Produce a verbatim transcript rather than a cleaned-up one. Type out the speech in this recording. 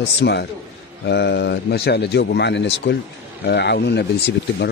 السمار. آه ما شاء الله جاوبوا معنا الناس الكل، آه عاونونا بنسيب كتب.